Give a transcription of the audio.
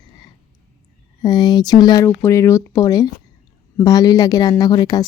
চুলার উপরে রোদ পড়ে, ভালোই লাগে রান্নাঘরের কাজ।